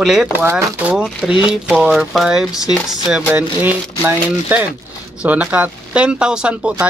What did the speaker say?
Ulit, 1, 2, 3, 4, 5, 6, 7, 8, 9, 10. So naka 10,000 po tayo.